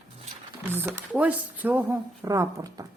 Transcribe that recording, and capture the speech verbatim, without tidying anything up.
З ось цього рапорта.